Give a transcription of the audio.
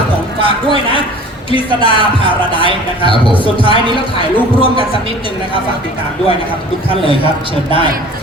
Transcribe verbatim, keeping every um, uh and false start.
ผมฝากด้วยนะกฤษดาพาราไดซ์นะครับ ครับผม สุดท้ายนี้เราถ่ายรูปร่วมกันสักนิดนึงนะครับ ฝากติดตามด้วยนะครับ ทุกท่านเลยครับ เชิญได้